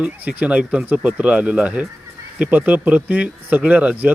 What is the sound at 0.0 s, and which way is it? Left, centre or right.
Speech, centre.